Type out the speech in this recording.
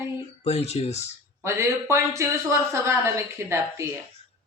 25. म्हणजे 25 वर्ष झालं मी खिदापती.